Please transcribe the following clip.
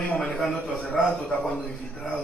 Venimos manejando esto hace rato, está jugando infiltrado.